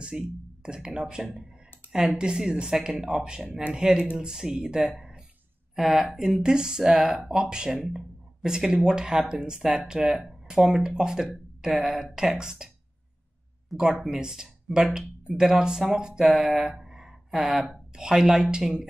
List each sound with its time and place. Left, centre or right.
0.0 s speech: centre
4.9 s a sound: centre
5.8 s speech: centre
16.3 s speech: centre